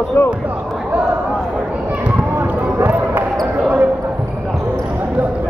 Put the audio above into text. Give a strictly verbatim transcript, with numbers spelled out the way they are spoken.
Let's go.